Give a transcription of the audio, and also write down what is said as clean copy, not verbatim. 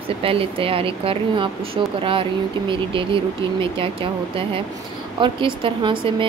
से पहले तैयारी कर रही हूँ, आपको शो करा रही हूँ कि मेरी डेली रूटीन में क्या क्या होता है और किस तरह से मैं।